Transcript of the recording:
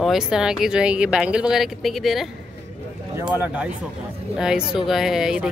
और इस तरह की जो है ये बैंगल वगैरह कितने की दे रहे हैं? ये वाला 250 का। 250 का है। ये।